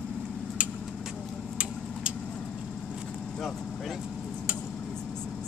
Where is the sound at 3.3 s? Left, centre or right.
Centre.